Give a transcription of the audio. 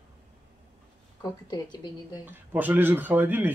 Как это я тебе не даю? Потому что лежит в холодильнике.